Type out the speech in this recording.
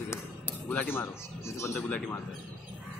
गुलाटी मारो, जैसे बंदर गुलाटी मारता है।